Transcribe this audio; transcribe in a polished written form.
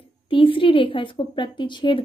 तीसरी रेखा, इसको प्रतिच्छेद।